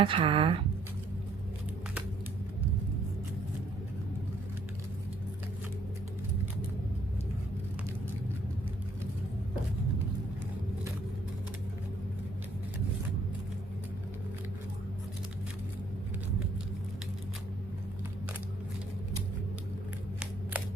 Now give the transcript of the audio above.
นะคะ